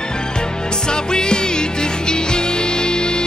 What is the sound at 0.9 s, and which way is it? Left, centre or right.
Music, left.